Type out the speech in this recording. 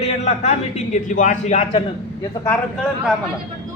एंडला का मीटिंग घेतली बा अशी अचानक, याचं कारण कळेल का आम्हाला?